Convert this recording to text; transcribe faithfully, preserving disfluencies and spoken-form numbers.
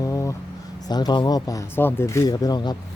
แสงทองง้อป่าซ่อมเต็มที่ครับพี่น้องครับ